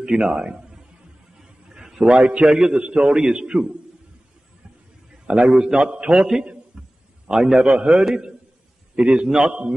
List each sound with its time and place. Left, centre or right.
0.0 s a man's voice: centre
1.4 s a sound: centre
2.8 s a man's voice: centre
5.2 s a man's voice: centre